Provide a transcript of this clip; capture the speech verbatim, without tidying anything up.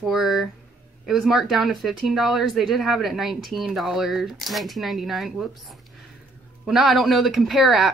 For, it was marked down to fifteen dollars. They did have it at nineteen dollars, nineteen ninety-nine. Whoops. Well, now I don't know the compare at.